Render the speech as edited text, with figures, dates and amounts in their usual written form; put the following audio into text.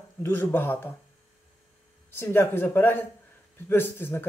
дуже багато. Всім дякую за перегляд. Підписуйтесь на канал.